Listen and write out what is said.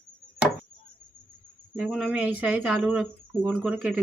দেখুন, আমি এই সাইজ আলু গোল করে কেটে।